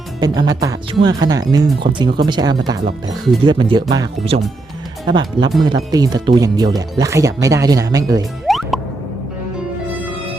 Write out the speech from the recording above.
เป็นอมตะชั่วขณะหนึ่งความจริงก็ไม่ใช่อมตะหรอกแต่คือเลือดมันเยอะมากคุณผู้ชม แล้วแบบรับมือรับตีนศัตรูอย่างเดียวเลยและขยับไม่ได้ด้วยนะแม่งเอ่ย